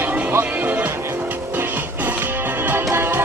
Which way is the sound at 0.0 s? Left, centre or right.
Right.